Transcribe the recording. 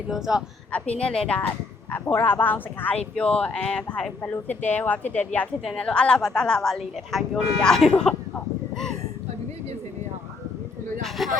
လို့ဆိုတော့အဖေနဲ့လည်းဒါဘော်ရာဘောင်းစကားတွေပြောအဲဘာဘယ်လိုဖြစ်တယ်ဟိုဖြစ်တယ်ဒီဟာဖြစ်တယ်နဲ့လို့အလာပါတလာပါလေးလည်းထိုင်ပြောလို့ရပြီပေါ့။ ဒီနေ့ပြင်ဆင်နေရအောင်ဘယ်လိုရအောင်။